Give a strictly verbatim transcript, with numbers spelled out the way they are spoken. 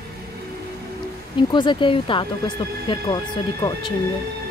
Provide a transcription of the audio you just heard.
In cosa ti ha aiutato questo percorso di coaching?